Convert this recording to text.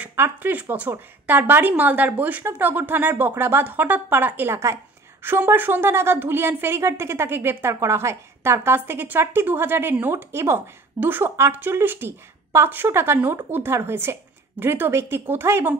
38 বছর। তার বাড়ি মালদার বৈষ্ণবনগর থানার বকরাবাদ হঠাৎপাড়া এলাকায়। সোমবার সন্ধ্যা নাগাদ ধুলিয়ান ফেরিঘাট থেকে তাকে গ্রেপ্তার করা হয়। তার কাছ থেকে 4টি 2000-এর নোট এবং 248টি 500 টাকার নোট উদ্ধার হয়েছে। ধৃত ব্যক্তি কোথায় এবং